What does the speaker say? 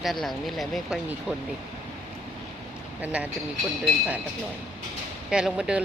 ด้านหลังนี่แหละไม่ค่อยมีคนดิ นานๆจะมีคนเดินผ่านสักหน่อย แกลงมาเดิน